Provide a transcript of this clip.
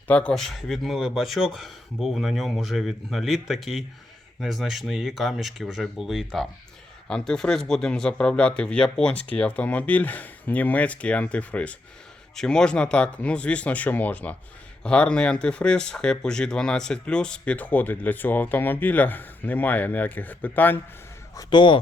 Також відмили бачок, був на ньому вже наліт такий незначний, і камішки вже були і там. Антифриз будемо заправляти в японський автомобіль, німецький антифриз. Чи можна так? Ну, звісно, що можна. Гарний антифриз Хепу G12 підходить для цього автомобіля, немає ніяких питань. Хто